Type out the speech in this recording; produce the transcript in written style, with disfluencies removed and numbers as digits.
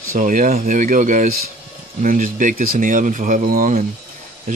So yeah, there we go, guys. And then just bake this in the oven for however long, and